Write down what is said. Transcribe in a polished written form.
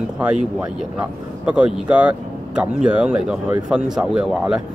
虧為盈啦。不過而家咁樣嚟到去分手嘅話呢，